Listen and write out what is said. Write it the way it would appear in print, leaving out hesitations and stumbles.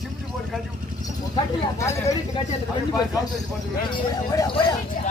Cement போட்டு கட்டி. கட்டியா? கட்டி.